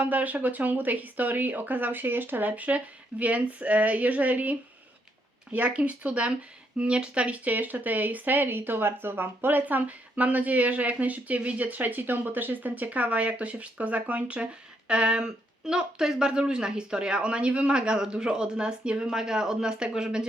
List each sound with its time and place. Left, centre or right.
0.0 s speech: right
2.5 s speech: right
7.5 s speech: right
11.6 s speech: right; by 20.2 s centre